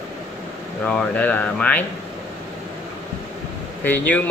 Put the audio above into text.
Rồi đây là máy. Thì như